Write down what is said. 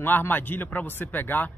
Uma armadilha para você pegar.